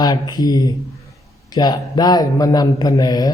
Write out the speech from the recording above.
าคี จะได้มานำเสนอ